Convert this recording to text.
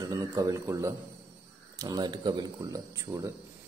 കവിൾക്കുള്ള നന്നായിട്ട് കവിൾക്കുള്ള ചൂട്.